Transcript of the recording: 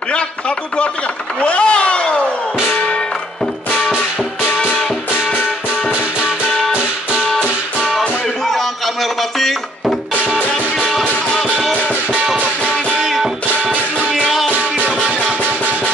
Lihat, 1, 2, 3. Wow! Bapak Ibu yang kami hormati, yang bisa salto seperti ini di dunia tidak banyak.